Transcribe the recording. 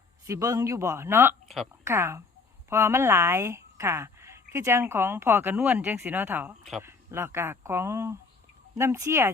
สิเบิ่งอยู่บ่เนาะ ครับ ค่ะเพราะว่ามันหลายค่ะ คือจังของพ่อกระนวลจังสิเนาะเฒ่า ครับ แล้วก็ของน้ำเชี่ย